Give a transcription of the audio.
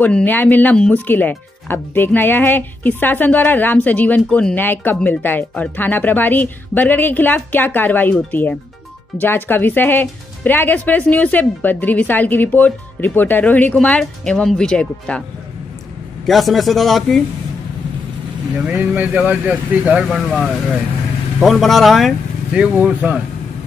को न्याय मिलना मुश्किल है। अब देखना यह है कि शासन द्वारा राम सजीवन को न्याय कब मिलता है और थाना प्रभारी बरगढ़ के खिलाफ क्या कार्रवाई होती है। जांच का विषय है। प्रयाग एक्सप्रेस न्यूज से बद्री विशाल की रिपोर्ट, रिपोर्टर रोहिणी कुमार एवं विजय गुप्ता। क्या समस्या दादा आपकी? जमीन में जबरदस्ती घर बनवा रहे हैं। कौन बना रहा है? शिवभूषण।